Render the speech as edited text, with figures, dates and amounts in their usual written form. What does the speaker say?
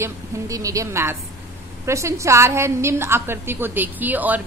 Hindi medium maths. प्रश्न 4 है, निम्न आकृति को देखिए और